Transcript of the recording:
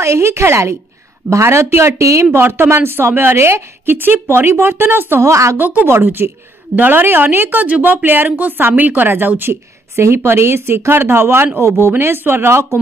ଏହି ଖେଳାଳି। ଭାରତୀୟ ଟିମ୍ ବର୍ତ୍ତମାନ ସମୟରେ କିଛି ପରିବର୍ତ୍ତନ ସହ ଆଗକୁ ବଢୁଛି। ଦଳରେ ଅନେକ ଯୁବ ପ୍ଲେୟାରଙ୍କୁ ସାମିଲ କରାଯାଉଛି। ସେହିପରି ଶିଖର ଧୱନ ଓ ଭୁବନେଶ୍ୱରର।